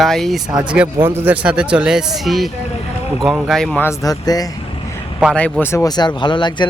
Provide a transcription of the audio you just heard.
Guys, আজকে বন্ধুদের সাথে চলে এসেছি গঙ্গায় মাছ ধরতে। পাড়ায় বসে বসে আর ভালো লাগছে।